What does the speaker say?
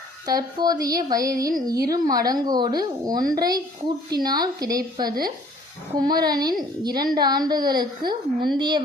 தற்போதைய வயதின் இரு மடங்கோடு ஒன்றை கூட்டினால் கிடைப்பது குமரனின் 2 ஆண்டுகளுக்கு முந்தைய.